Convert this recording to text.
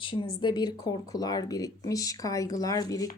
İçinizde bir korkular birikmiş, kaygılar birikmiş.